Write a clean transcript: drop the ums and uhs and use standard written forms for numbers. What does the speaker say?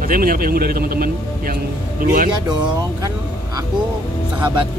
Katanya menyerap ilmu dari teman-teman yang duluan. Iya dong, kan aku sahabatku.